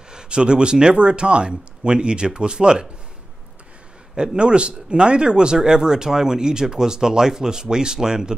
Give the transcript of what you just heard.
So there was never a time when Egypt was flooded. And notice, neither was there ever a time when Egypt was the lifeless wasteland that